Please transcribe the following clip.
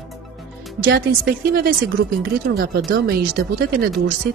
Gjatë inspektimeve si grup i ngritur nga PD me ish-deputetin e Durrësit,